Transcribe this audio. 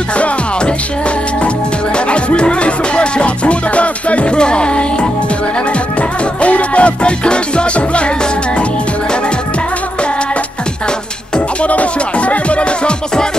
Town. As we release the pressure to all the birthday crew. All the birthday crew inside the place. I'm on a mission, so you better listen my side.